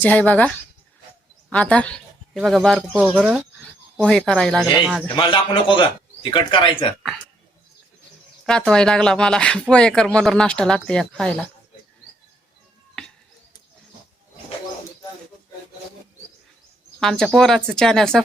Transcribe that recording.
आहे बघा. आता हे बघा, बारक पोहर पोहे करायला लागला माझा. मला दाखवू नको ग, तिकट करायचं. कातवाय लागला मला पोहे कर म्हणून नाश्ता लागते या खायला. आमच्या पोराचं चॅनल.